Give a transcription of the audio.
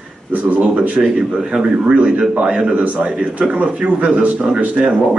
This is a little bit shaky, but Henry really did buy into this idea. It took him a few visits to understand what we